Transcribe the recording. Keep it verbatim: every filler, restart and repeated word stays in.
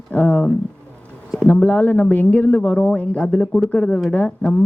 நம்மளால நம்ம எங்கேருந்து வரோம், எங் அதில் கொடுக்கறத விட நம்ம.